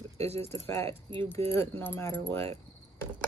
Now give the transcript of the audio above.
It's just the fact you good no matter what.